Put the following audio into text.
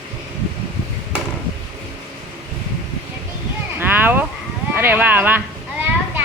હા હો, અરે વાહ વાહ. હવે.